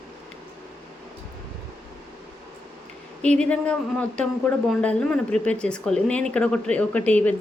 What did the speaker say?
ఈ విధంగా మొత్తం కూడా బోండాలను మనం ప్రిపేర్ చేసుకోవాలి. నేను ఇక్కడ ఒకటి.